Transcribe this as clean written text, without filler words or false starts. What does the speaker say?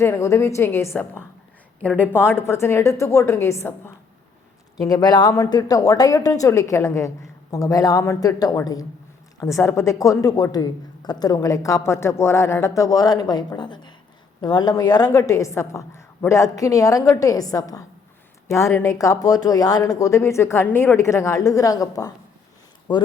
எனக்கு உதவி செய்யுங்க ஏசப்பா. என்னுடைய பாடு பிரச்சனை எடுத்து போட்டுருங்க ஏசப்பா. எங்கள் மேலே ஆமன் திட்டம் உடையட்டும் சொல்லி கேளுங்க. உங்கள் மேலே ஆமன் திட்டம் உடையும். அந்த சர்ப்பத்தை கொன்று போட்டு கர்த்தர் உங்களை காப்பாற்ற போகிறா, நடத்த போகிறான்னு பயப்படாதங்க. இந்த வல்லமை இறங்கட்டும் ஏசப்பா. உங்களுடைய அக்கினி இறங்கட்டும் ஏசப்பா. யார் என்னை காப்பாற்றுவோ, யார் எனக்கு உதவி செய்ய, கண்ணீர் வடிக்கிறாங்க, அழுகுறாங்கப்பா. ஒரு